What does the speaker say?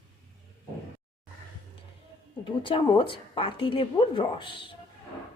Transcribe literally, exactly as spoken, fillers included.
দু চামচ পাতিলেবুর রস।